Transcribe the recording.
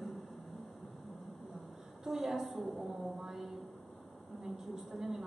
Da. To jesu neki ustaljeni.